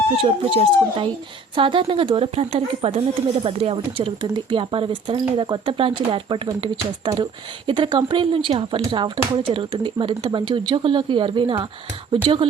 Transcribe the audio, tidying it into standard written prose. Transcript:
చేర్పులు చేసుకుంటాయి. సాధారణంగా దూర ప్రాంతానికి పదోన్నతి మీద బదిలీ అవ్వడం జరుగుతుంది. వ్యాపార విస్తరణ లేదా కొత్త బ్రాంచీల ఏర్పాటు వంటివి చేస్తారు. ఇతర కంపెనీల నుంచి ఆఫర్లు రావడం కూడా జరుగుతుంది. మరింత మంచి ఉద్యోగుల్లోకి ఎరువైన ఉద్యోగులు.